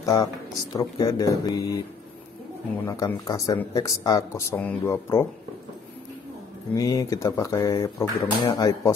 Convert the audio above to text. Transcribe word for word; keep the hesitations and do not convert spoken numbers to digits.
Cetak struk ya dari menggunakan Kasen X A nol dua Pro. Ini kita pakai programnya iPost.